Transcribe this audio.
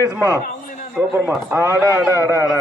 சூப்பர்மா. ஆடா ஆடா ஆடா ஆடா.